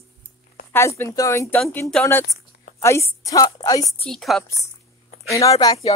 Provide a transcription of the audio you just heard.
Has been throwing Dunkin' Donuts iced tea cups in our backyard.